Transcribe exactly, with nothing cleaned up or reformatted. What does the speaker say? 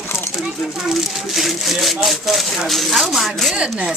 Oh my goodness.